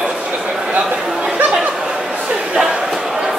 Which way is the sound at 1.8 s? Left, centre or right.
Centre.